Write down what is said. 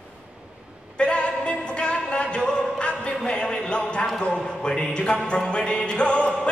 If it hadn't been for Cotton Eye Joe, I'd been married a long time ago. Where did you come from? Where did you go?